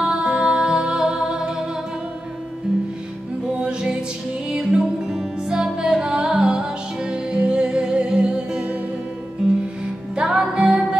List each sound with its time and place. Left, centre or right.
0.0 s music: centre
3.6 s music: centre
10.1 s music: centre